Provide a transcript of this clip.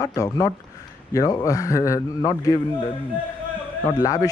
Talk, not, you know, not lavish.